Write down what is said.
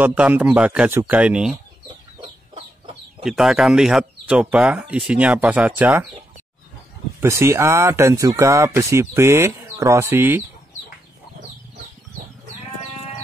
Tembaga juga ini. Kita akan lihat coba isinya apa saja. Besi A dan juga besi B krosi.